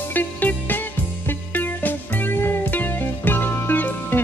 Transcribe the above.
(no speech)